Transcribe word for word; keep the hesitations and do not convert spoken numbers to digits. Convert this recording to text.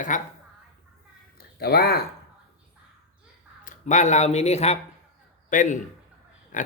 ครับ แต่ว่า บ้านเรามีนี่ครับ เป็น